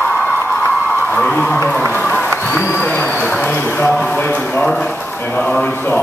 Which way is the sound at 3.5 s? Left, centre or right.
Left.